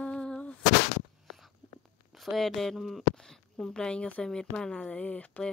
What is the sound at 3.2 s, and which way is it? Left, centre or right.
A woman's voice, centre.